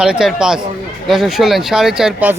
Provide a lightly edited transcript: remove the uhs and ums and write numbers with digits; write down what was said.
4.5 5। দর্শক শুনলেন, 4.5 5।